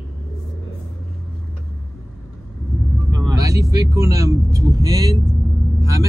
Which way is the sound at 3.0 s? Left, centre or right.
Centre.